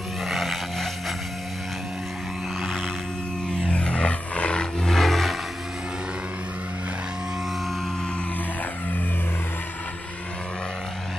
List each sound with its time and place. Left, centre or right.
0.2 s vehicle: centre
3.5 s vehicle: centre
4.9 s vehicle: centre